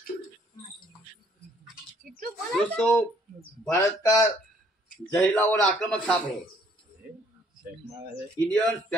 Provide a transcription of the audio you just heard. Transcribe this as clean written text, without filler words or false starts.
दोस्तों, भारत का जहरीला और आक्रामक सांप है इंडियन।